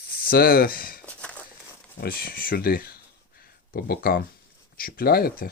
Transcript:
Це ось сюди по бокам чіпляєте.